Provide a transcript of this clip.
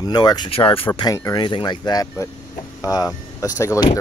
No extra charge for paint or anything like that, but let's take a look at the